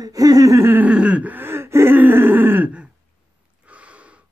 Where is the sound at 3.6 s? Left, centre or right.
Right.